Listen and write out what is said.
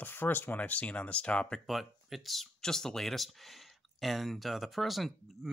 the first one I've seen on this topic, but it's just the latest. And the person